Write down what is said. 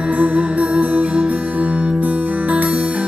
(no speech)